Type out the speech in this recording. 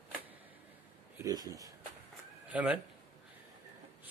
Görüyorsunuz. Hemen.